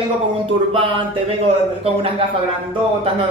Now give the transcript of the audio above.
Vengo con un turbante, vengo con unas gafas grandotas, no.